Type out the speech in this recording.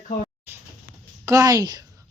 काय?